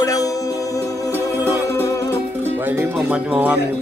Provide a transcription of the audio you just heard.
Waaye lii moom man duma am.